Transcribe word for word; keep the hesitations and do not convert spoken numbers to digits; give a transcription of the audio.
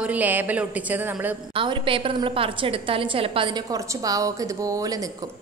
ഒരു ലേബൽ ഒട്ടിച്ചത് നമ്മൾ ആ ഒരു പേപ്പർ നമ്മൾ പറിച്ചെടുത്താലും ചിലപ്പോൾ അതിന്റെ കുറച്ച് ഭാഗമൊക്കെ ഇതുപോലെ നിൽക്കും.